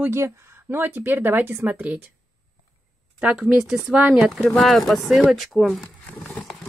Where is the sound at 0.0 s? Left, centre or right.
Right.